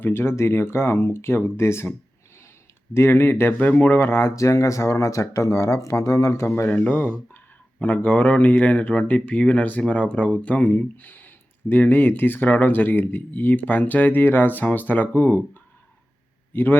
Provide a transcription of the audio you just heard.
కల్పించడం దీని యొక్క ముఖ్య ఉద్దేశం. దీనిని 73వ రాజ్యాంగ సవరణ చట్టం ద్వారా 1992లో మన గౌరవనీయులైనటువంటి పివి నరసింహారావు ప్రభుత్వం దీనిని తీసుకురావడం జరిగింది. ఈ పంచాయతీరాజ్ సంస్థలకు 20.